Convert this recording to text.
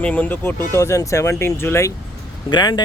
మీ ముందుకు 2017 July grand.